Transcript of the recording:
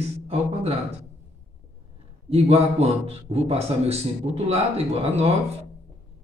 Ao quadrado. Igual a quanto? Eu vou passar meu 5 para o outro lado, igual a 9.